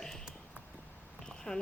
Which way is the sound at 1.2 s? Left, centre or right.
Centre.